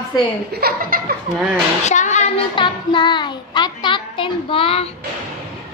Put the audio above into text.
Absent. Yan. Siya ang aming top 9. At top 10 ba?